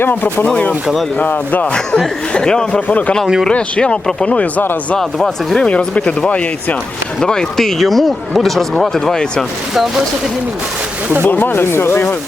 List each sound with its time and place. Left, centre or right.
0.4 s speech: left
2.3 s speech: centre
4.9 s speech: centre
5.6 s speech: left
7.2 s speech: centre
11.3 s speech: left